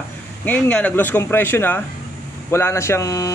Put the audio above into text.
Ngayon nga, nag-lost compression na, wala na siyang